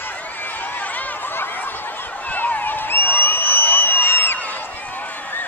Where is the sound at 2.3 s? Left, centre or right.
Left.